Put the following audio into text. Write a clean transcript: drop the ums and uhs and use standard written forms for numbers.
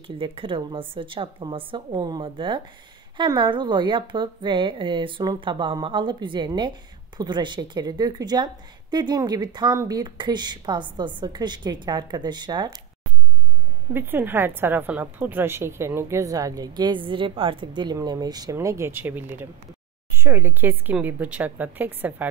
Şekilde kırılması, çatlaması olmadı. Hemen rulo yapıp ve sunum tabağıma alıp üzerine pudra şekeri dökeceğim. Dediğim gibi tam bir kış pastası, kış keki arkadaşlar. Bütün her tarafına pudra şekerini güzelce gezdirip artık dilimleme işlemine geçebilirim. Şöyle keskin bir bıçakla tek sefer.